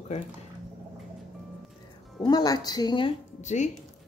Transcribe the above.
Uma latinha de